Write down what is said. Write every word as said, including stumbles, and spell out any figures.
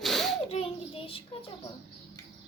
Niye rengi değişik acaba?